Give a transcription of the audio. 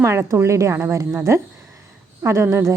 മഴത്തുള്ളിയുടെയാണ് വരുന്നത്. അതൊന്ന്.